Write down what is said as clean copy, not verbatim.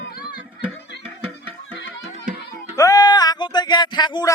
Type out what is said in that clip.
আগতে গে ঠাকুর।